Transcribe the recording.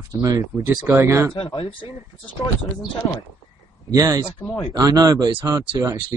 To move. We're just going out. I've seen the stripes on his antennae. Yeah, black and white. I know, but it's hard to actually.